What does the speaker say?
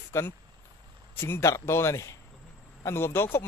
Kan ching darh dawn a ni. A nuam dawn khawp.